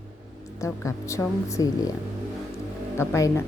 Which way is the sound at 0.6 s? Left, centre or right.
Centre.